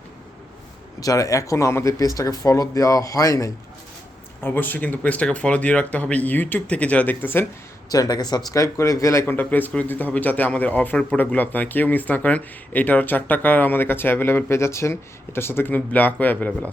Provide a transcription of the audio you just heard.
যারা এখনও আমাদের পেজটাকে ফলো দেওয়া হয় নাই, অবশ্যই কিন্তু পেজটাকে ফলো দিয়ে রাখতে হবে। ইউটিউব থেকে যারা দেখতেছেন, চ্যানেলটাকে সাবস্ক্রাইব করে বেল আইকনটা প্রেস করে দিতে হবে, যাতে আমাদের অফার প্রোডাক্টগুলো আপনারা কেউ মিস না করেন। এটারও 4টা কালার আমাদের কাছে অ্যাভেলেবেল পেয়ে যাচ্ছেন। এটার সাথে কিন্তু ব্ল্যাকও অ্যাভেলেবেল।